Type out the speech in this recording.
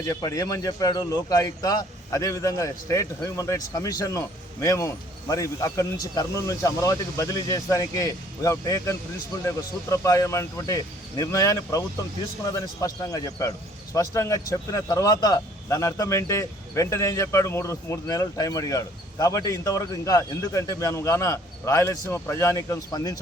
చెప్పాడు. ఏమని చెప్పాడు? లోకాయుక్త, అదేవిధంగా state human rights కమిషన్ను మేము మరి అక్కడి నుంచి కర్నూలు నుంచి అమరావతికి బదిలీ చేసడానికి we have taken principal ఒక సూత్రప్రాయమైనటువంటి నిర్ణయాన్ని ప్రభుత్వం తీసుకున్నదని స్పష్టంగా చెప్పాడు. స్పష్టంగా చెప్పిన తర్వాత దాని అర్థం ఏంటి? వెంటనే ఏం చెప్పాడు? 3 నెలలు టైం అడిగాడు. కాబట్టి ఇంతవరకు ఇంకా ఎందుకంటే మేము గాన రాయలసీమ ప్రజానీకం స్పందించ.